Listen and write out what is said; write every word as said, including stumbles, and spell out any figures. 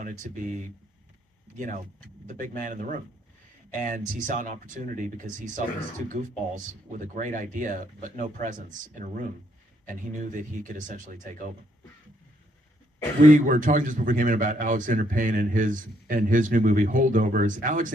Wanted to be, you know, the big man in the room. And he saw an opportunity because he saw these two goofballs with a great idea, but no presence in a room. And he knew that he could essentially take over. We were talking just before we came in about Alexander Payne and his and his new movie Holdovers. Alex.